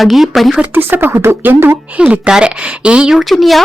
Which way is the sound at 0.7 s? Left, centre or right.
Right.